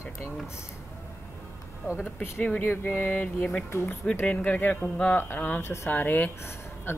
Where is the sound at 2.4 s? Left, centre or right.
Left.